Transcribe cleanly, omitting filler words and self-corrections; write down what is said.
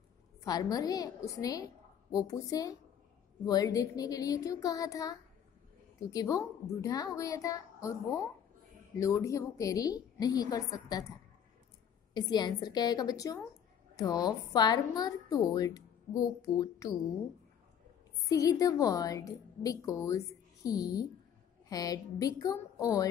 Farmer है उसने गोपू से वर्ल्ड देखने के लिए क्यों कहा था? क्योंकि वो बूढ़ा हो गया था और वो लोड है वो कैरी नहीं कर सकता था। इसलिए आंसर क्या आएगा बच्चों? The farmer told Gopu to see the world because he had become old.